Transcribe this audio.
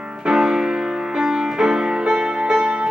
(no speech)